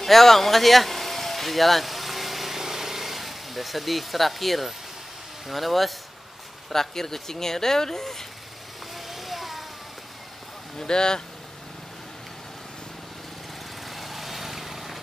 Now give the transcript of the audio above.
Ayo bang, makasih ya. Udah jalan. Udah sedih terakhir. Gimana bos? Terakhir kucingnya. Udah. Udah.